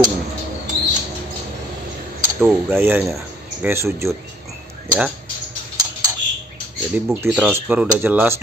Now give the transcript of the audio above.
Tuh gayanya, gaya sujud ya. Jadi bukti transfer udah jelas.